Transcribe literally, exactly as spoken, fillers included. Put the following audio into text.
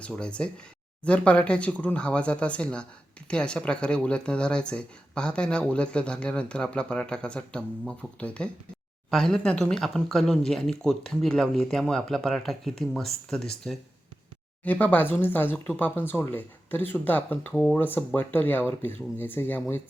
सोडायचं आहे. जर पराठ्याची कुठून हवा जात असेल ना, तिथे अशा प्रकारे उलटणं धरायचं आहे. पाहताय ना, उलटलं धरल्यानंतर आपला पराठा कसा टम्म फुगतोय ते. पाहिलं ना तुम्ही, आपण कलोंजी आणि कोथिंबीर लावली आहे, त्यामुळे आपला पराठा किती मस्त दिसतोय. हे पहा, बाजूने साजूक तूप आपण सोडले तरीसुद्धा आपण थोडंसं बटर यावर पिसरून घ्यायचं, यामुळे.